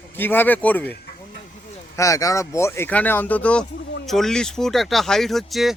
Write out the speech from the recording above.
কিভাবে করবে? হ্যাঁ, কেননা এখানে অন্তত 40 ফুট একটা হাইট হচ্ছে।